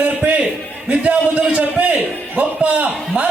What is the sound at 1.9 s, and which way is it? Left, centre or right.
A man's voice, right.